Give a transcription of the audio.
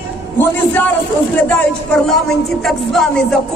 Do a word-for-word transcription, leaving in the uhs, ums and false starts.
Вони зараз розглядають в парламенті так званий закон.